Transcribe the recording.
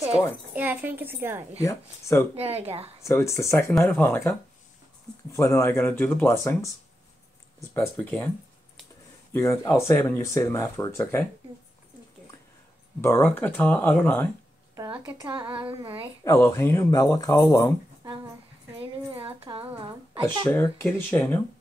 It's going. Yeah, I think it's going. Yep. So there we go. So it's the second night of Hanukkah. Flynn and I are going to do the blessings as best we can. I'll say them and you say them afterwards, okay? Okay. Baruch atah Adonai. Baruch atah Adonai. Eloheinu melech haolam. Eloheinu melech haolam. Asher kiddushenu.